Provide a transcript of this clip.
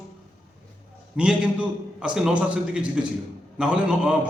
নিয়ে কিন্তু আজকে নওশাদ সিদ্দিকী জিতেছিল। না হলে।